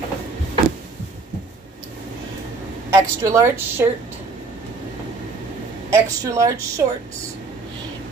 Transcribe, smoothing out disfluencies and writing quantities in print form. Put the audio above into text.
Extra large shirt, extra large shorts.